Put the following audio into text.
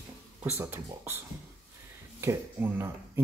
Quest'altro box, che è un